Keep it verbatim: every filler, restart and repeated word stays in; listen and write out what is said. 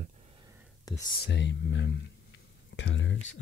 the same um, colors.